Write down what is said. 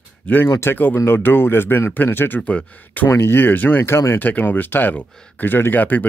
You ain't going to take over no dude that's been in the penitentiary for 20 years. You ain't coming and taking over his title because you already got people.